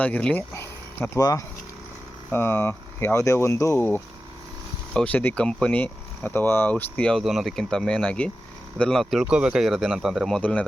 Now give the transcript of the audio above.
ಆಗಿರಲಿ ಅಥವಾ ಯಾವುದೇ ಒಂದು ಔಷಧಿ ಕಂಪನಿ ಅಥವಾ ಔಷಧಿ ಯಾವುದು ಅನ್ನೋದಕ್ಕಿಂತ ಮೇನಾಗಿ ಇದ್ರಲ್ಲಿ ನಾವು ತಿಳ್ಕೊಬೇಕಾಗಿರೋದು ಏನಂತಂದರೆ, ಮೊದಲನೇದಾಗಿ.